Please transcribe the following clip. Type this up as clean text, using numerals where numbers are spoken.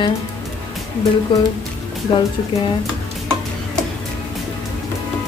बिल्कुल गल चुके हैं।